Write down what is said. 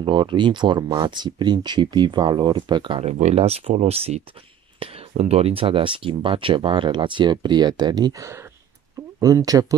Unor informații, principii, valori pe care voi le-ați folosit în dorința de a schimba ceva în relație prietenii, începând.